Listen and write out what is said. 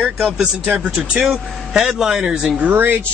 Compass and temperature 2. Headliners in great